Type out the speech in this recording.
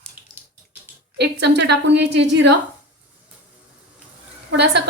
1 चमचा टाकून घ्यायचे जिरं. थोडासा.